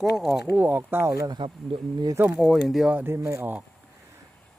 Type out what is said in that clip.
ก็ออกลูกออกเต้าแล้วนะครับ มีส้มโออย่างเดียวที่ไม่ออก